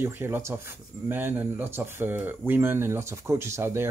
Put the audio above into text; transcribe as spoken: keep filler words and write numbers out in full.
You hear lots of men and lots of uh, women and lots of coaches out there.